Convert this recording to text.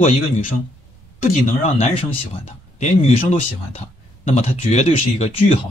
果一个女生不仅能让男生喜欢她，连女生都喜欢她，那么她绝对是一个巨好。